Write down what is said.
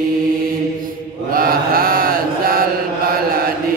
Wa hadzal baladi.